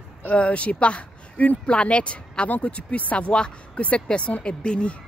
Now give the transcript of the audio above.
je sais pas, une planète avant que tu puisses savoir que cette personne est bénie.